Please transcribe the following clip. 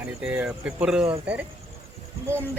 आणि ते पेपर काय रे? बॉम्बे.